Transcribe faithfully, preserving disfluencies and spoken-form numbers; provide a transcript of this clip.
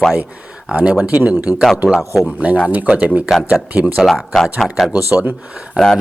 ไฟ ในวันที่ หนึ่งถึงเก้า ตุลาคม ในงานนี้ก็จะมีการจัดพิมพ์สลากกาชาดการกุศล